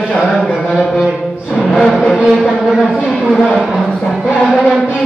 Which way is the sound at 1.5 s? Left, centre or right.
Centre.